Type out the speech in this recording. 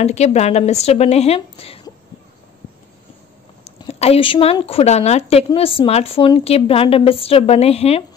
के brand ambassador बने हैं। आयुष्मान खुराना टेक्नो स्मार्टफोन के ब्रांड एम्बेसडर बने हैं।